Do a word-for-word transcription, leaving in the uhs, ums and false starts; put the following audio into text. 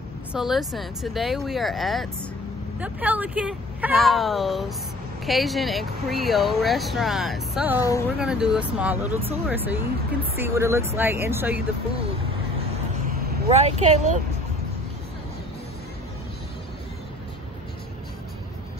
So listen, today we are at the Pelican House Cajun and Creole restaurant. So we're gonna do a small little tour so you can see what it looks like and show you the food. Right, Caleb?